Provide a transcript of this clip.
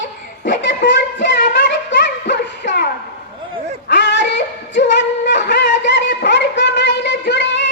ফেটে পড়ছে আমার কণ্ঠস্বর। আর 54,000 বর্গ মাইল জুড়ে।